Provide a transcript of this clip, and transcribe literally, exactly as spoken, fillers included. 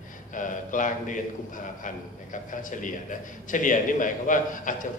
กลางเดือนกุมภาพันธ์นะครับค่าเฉลี่ยนะเฉลี่ยนี่หมายความว่าอาจจะ